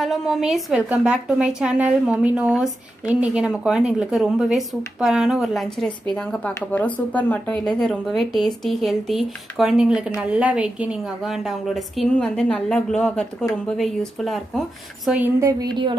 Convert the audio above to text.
Hello mommies, welcome back to my channel Mommy Knows. இன்றைக்கி நம்ம குழந்தைங்களுக்கு ரொம்பவே சூப்பரான ஒரு லஞ்ச் ரெசிபி தாங்க பார்க்க போகிறோம். சூப்பர் மட்டும் இல்லை, இது ரொம்பவே டேஸ்டி, ஹெல்த்தி, குழந்தைங்களுக்கு நல்லா வெயிட் கெய்னிங் ஆகும் அண்ட் அவங்களோட ஸ்கின் வந்து நல்லா க்ளோ ஆகிறதுக்கும் ரொம்பவே யூஸ்ஃபுல்லாக இருக்கும். ஸோ இந்த வீடியோவில்